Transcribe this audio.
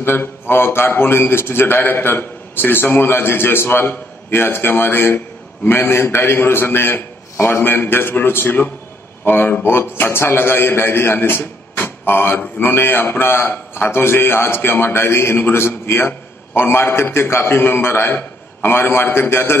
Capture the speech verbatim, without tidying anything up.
और कारपोल इंडस्ट्री के डायरेक्टर श्री शंभूनाथ जी जायसवाल, ये आज के हमारे main diary inauguration ने हमारे मेन गेस्ट ছিল और बहुत अच्छा लगा ये डायरी आने से। और इन्होंने अपना हाथों से आज के हमारा डायरी इनॉग्रेशन किया और मार्केट के काफी मेंबर आए, हमारे मार्केट के अदर।